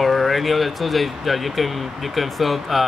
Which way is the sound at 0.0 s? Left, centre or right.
Centre.